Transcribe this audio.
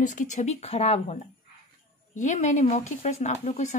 उसकी छवि खराब होना। ये मैंने मौखिक प्रश्न आप लोग को।